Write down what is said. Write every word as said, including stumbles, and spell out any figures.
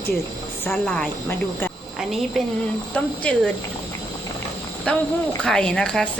จืดสาหร่ายมาดูกัน อันนี้เป็นต้มจืด เต้าหู้ไข่นะคะ